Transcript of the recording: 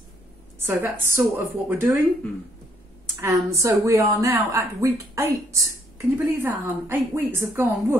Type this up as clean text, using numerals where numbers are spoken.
So that's sort of what we're doing. So we are now at week 8. Can you believe that, hun? 8 weeks have gone.